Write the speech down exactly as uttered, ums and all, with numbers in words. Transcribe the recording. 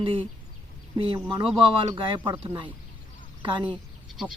మీ మనోభావాలు గాయపడుతున్నాయి. కానీ.